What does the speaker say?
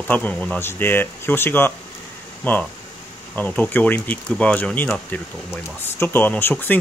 多分同じで、表紙が、まあ、東京オリンピックバージョンになってると思います。ちょっと食洗